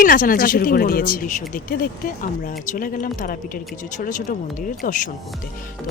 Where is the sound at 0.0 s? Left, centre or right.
Left.